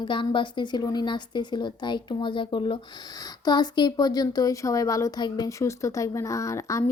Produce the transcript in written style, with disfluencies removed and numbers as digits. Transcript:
গান বাজতেছিল, উনি নাচতেছিল, তাই একটু মজা করলো। তো আজকে এই পর্যন্তই, সবাই ভালো থাকবেন, সুস্থ থাকবেন। আর আমি।